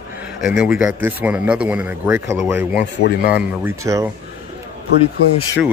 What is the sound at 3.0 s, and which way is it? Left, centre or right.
Speech, left.